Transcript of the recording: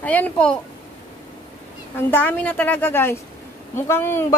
Ayan po. Ang dami na talaga, guys. Mukhang